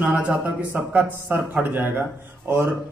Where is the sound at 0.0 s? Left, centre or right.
Centre.